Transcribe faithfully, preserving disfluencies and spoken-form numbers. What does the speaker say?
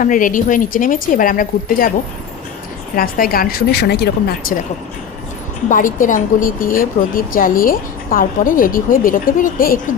আমরা রেডি হয়ে নিচে নেমেছি, এবার আমরা ঘুরতে যাব। রাস্তায় গান শুনে শুনে কীরকম নাচছে দেখো। বাড়িতে রঙ্গোলি দিয়ে প্রদীপ জ্বালিয়ে তারপরে রেডি হয়ে বেরোতে বেরোতে একটু।